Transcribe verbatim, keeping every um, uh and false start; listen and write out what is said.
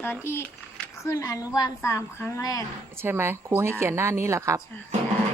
ตอนที่ขึ้นอนุบาลสามครั้งแรก ใช่ไหมครูให้เขียนหน้านี้เหรอครับ ใช่